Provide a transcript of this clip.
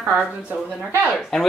Carbs and so within our calories. And we